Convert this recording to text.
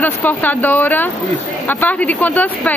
Transportadora. Isso. A partir de quantas peças?